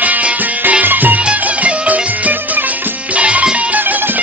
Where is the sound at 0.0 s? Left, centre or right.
Right.